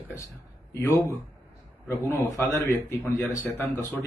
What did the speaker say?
શકે છે. યોબ પ્રભુનો વફાદાર વ્યક્તિ, પણ જ્યારે શેતાન કસોટી